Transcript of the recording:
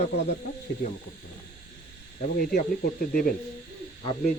করা দরকার সেটি আমরা করতে হবে এবং এটি আপনি করতে দেবেন। আপনি।